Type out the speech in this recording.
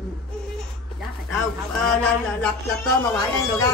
Đâu, lập tôm mà ngoại ăn được không?